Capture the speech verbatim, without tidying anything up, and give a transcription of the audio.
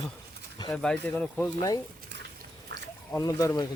তাই বাড়িতে কোনো খোঁজ নাই, অন্য ধর্মের।